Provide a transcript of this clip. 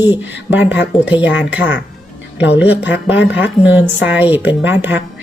บ้านพักอุทยานค่ะ เราเลือกพักบ้านพักเนินไซเป็นบ้านพัก